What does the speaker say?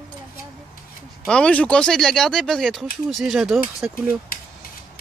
Ah, moi je vous conseille de la garder parce qu'elle est trop chou aussi, j'adore sa couleur.